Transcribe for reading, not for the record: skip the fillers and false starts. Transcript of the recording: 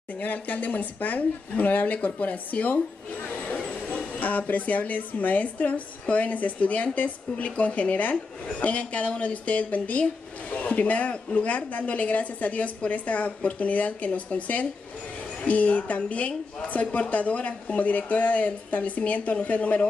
Señor alcalde municipal, honorable corporación, apreciables maestros, jóvenes estudiantes, público en general, tengan cada uno de ustedes buen día. En primer lugar, dándole gracias a Dios por esta oportunidad que nos concede. Y también soy portadora como directora del establecimiento NUFED número